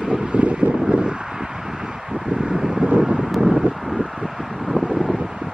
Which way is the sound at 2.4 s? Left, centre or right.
Centre.